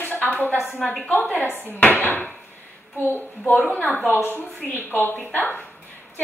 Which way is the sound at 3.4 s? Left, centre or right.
Left.